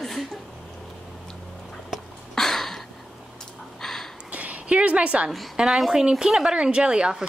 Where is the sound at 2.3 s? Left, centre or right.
Centre.